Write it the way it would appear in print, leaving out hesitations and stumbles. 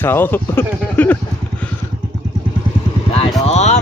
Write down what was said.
เขา ได้ดอก